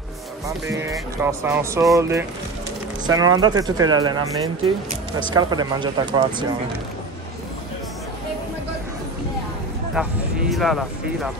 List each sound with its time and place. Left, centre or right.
0.7 s speech: centre
9.9 s speech: centre